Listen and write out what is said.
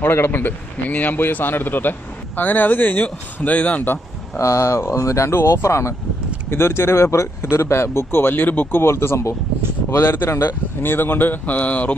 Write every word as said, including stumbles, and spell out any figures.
അവിടെ കിടപ്പുണ്ട്. ഇനി ഞാൻ പോയി സാധനം എടുത്തിട്ടോട്ടെ. അങ്ങനെ അത് കഴിഞ്ഞു. ഇതാ ഇതാണ് കേട്ടോ, രണ്ടും ഓഫറാണ്. ഇതൊരു ചെറിയ പേപ്പർ, ഇതൊരു ബുക്ക്, വലിയൊരു ബുക്ക് പോലത്തെ സംഭവം. അപ്പോൾ അതെടുത്തിട്ടുണ്ട്. ഇനി ഇതും കൊണ്ട് റൂം.